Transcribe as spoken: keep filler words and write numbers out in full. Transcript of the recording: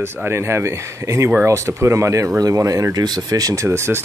I didn't have anywhere else to put them. I didn't really want to introduce a fish into the system.